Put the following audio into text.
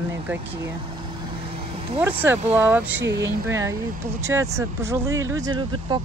Какие. Порция была вообще, я не понимаю. И получается, пожилые люди любят.